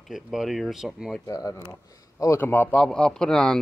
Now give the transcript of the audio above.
Buddy or something like that. I don't know. I'll look them up. I'll put it on